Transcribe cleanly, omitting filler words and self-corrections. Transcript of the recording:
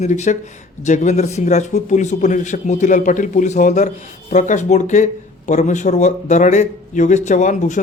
निरीक्षक जगवेंद्र सिंग राजपूत, पोलीस उपनिरीक्षक मोतीलाल पाटील, पोलीस हवालदार प्रकाश बोडके, परमेश्वर दराडे, योगेश चव्हाण, भूषण.